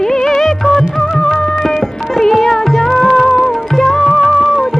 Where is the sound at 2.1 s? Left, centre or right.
Centre.